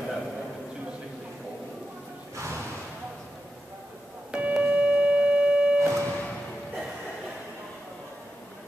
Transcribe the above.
264.